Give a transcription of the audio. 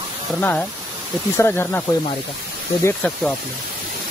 झरना है, ये तीसरा झरना खोईमारी का, ये देख सकते हो आप लोग।